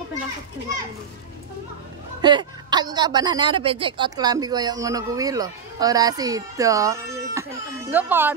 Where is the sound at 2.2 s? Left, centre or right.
Centre.